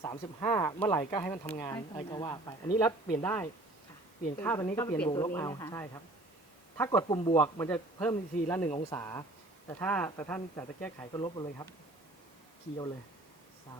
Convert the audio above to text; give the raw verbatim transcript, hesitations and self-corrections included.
สามสิบห้า เมื่อไหร่ก็ให้มันทำงาน ให้ทำงาน อะไรก็ว่าไป อันนี้แล้วเปลี่ยนได้ ค่ะ เปลี่ยนค่าตัวนี้ก็เปลี่ยนบวกลบเอา เปลี่ยนตัวนี้นะคะ ใช่ครับ ถ้ากดปุ่มบวกมันจะเพิ่มทีละหนึ่งองศา แต่ถ้าแต่ท่านอยากจะแก้ไขก็ลบไปเลยครับ คีย์เอาเลย